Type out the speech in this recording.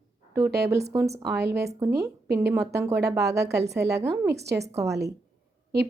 2 table spoons oil వేసుకుని పిండి మొత్తం కూడా బాగా కలిసేలాగా మిక్స్ చేసుకోవాలి. ఈ